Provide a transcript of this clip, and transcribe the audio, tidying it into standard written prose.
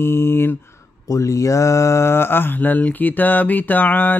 قل يا أهل الكتاب تعالوا.